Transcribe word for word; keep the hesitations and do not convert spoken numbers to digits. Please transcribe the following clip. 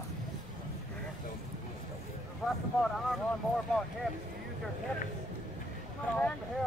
It's less about arms and more about hips. You use your hips. Come on, Ben.